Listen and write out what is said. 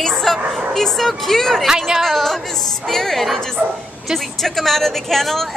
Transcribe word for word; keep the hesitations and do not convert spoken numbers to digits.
He's so he's so cute. I know. I love his spirit. He just, just we took him out of the kennel.